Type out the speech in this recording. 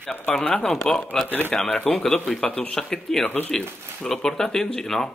È appannata un po' la telecamera, comunque dopo vi fate un sacchettino così, ve lo portate in giro, no?